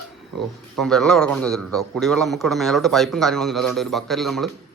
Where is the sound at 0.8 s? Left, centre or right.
Centre.